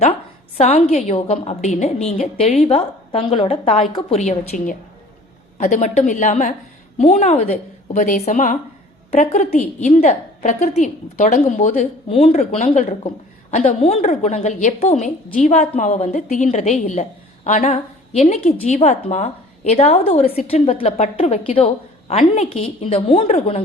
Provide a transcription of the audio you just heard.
தான் சாங்கிய யோகம் அப்படின்னு நீங்க தெளிவா தங்களோட தாய்க்கு புரிய வச்சீங்க. அது மட்டும் இல்லாம மூணாவது உபதேசமா பிரகிருதி, இந்த பிரகிருதி தொடங்கும் போது 3 குணங்கள் இருக்கும். அந்த 3 குணங்கள் எப்பவுமே ஜீவாத்மாவை வந்து தீன்றதே இல்லை. ஆனா என்னைக்கு ஜீவாத்மா ஏதாவது ஒரு சிற்றின்பத்துல பற்று வைக்குதோ அன்னைக்கு இந்த 3 குணங்கள்.